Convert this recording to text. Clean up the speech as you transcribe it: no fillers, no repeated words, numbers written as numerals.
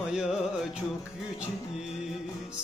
Çok güç.